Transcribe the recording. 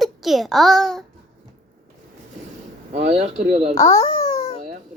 Ki? Aa. A'ya kırıyorlar. Aa. A'ya.